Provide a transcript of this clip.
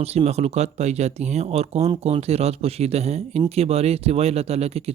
सी मखलूक़ात पाई जाती हैं और कौन कौन से राज पोशीदा हैं, इनके बारे सिवाय अल्लाह ताला के।